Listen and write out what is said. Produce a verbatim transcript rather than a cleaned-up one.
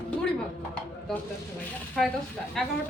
মুড়ি ভাত দশটার সময় না, সাড়ে দশটা, এগারোটা।